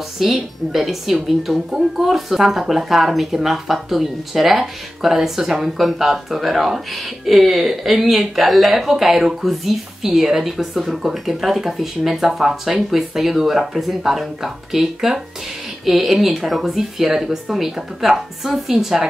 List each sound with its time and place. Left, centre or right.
0.2 s a woman's voice: centre